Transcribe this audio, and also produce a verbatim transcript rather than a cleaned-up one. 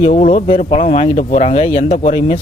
எவ்வளோ பேர் பழம் வாங்கிட்டு போகிறாங்க, எந்த குறையுமே.